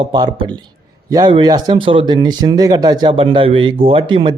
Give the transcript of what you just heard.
पार पडली. यावेळी असीम सरोदेंनी शिंदे गटाच्या बंडावेळी गुवाहाटीमध्ये.